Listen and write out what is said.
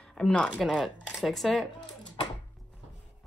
I'm not gonna fix it.